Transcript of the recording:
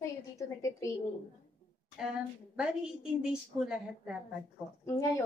Kayo dito nagte-training? Bali 18 days po lahat dapat po. Ngayon,